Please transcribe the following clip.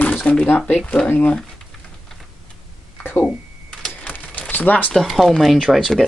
It's going to be that big, but anyway. Cool. So that's the whole main trade. So we get